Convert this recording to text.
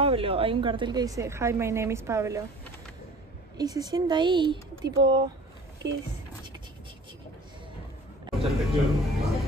Pablo, hay un cartel que dice "Hi, my name is Pablo". Y se sienta ahí, tipo, ¿qué es?